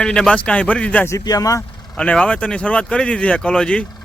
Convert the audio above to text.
બાસકા અહીં ભરી દીધા સીપિયામાં અને વાવેતરની શરૂઆત કરી દીધી છે કલોજી.